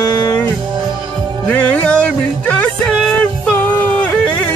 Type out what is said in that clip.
I've been searching for.